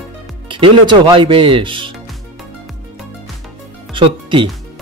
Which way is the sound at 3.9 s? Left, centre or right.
Centre.